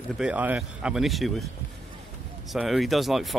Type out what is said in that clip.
The bit I have an issue with. So he does like